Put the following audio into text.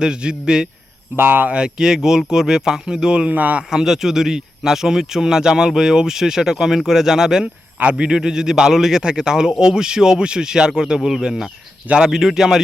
জিতবে বা কে গোল করবে, ফাহমিদুল না হামজা চৌধুরী না সমিত সোম না জামাল ভাই, অবশ্যই সেটা কমেন্ট করে জানাবেন। আর ভিডিওটি যদি ভালো লেগে থাকে তাহলে অবশ্যই অবশ্যই শেয়ার করতে ভুলবেন না। যারা ভিডিওটি আমার